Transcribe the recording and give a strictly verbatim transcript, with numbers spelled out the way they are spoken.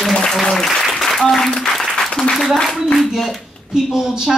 Award. Um, and so that's when you get people challenging.